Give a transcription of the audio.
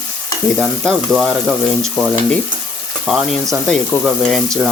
ఇదంతా ద్వారగా వేయించుకోవాలండి. ఆనియన్స్ అంతా ఎక్కువగా.